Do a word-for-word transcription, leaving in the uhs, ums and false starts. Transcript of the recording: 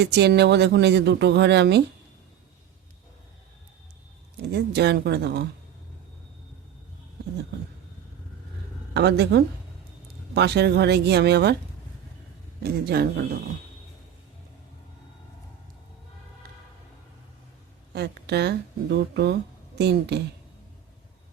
Chain নেব। দেখুন এই যে দুটো ঘরে আমি এই যে জয়েন করে দেবো। দেখুন আবার দেখুন পাশের ঘরে গিয়ে আমি আবার এই যে জয়েন করে দেবো। একটা, দুটো, তিনটে।